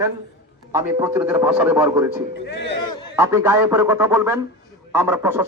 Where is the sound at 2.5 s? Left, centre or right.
Left.